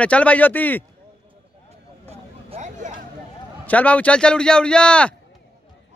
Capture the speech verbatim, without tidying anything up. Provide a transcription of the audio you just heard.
चल भाई ज्योति, चल बाबू, चल चल, उड़ जा उड़ जा।